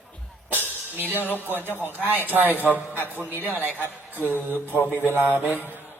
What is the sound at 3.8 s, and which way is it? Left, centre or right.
A woman's voice, left.